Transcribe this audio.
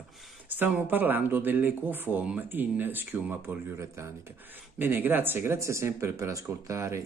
Stiamo parlando dell'Ecofoam in schiuma poliuretanica. Bene, grazie, grazie sempre per ascoltare.